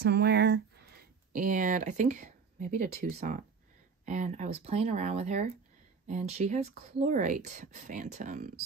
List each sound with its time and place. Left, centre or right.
0.0 s speech: right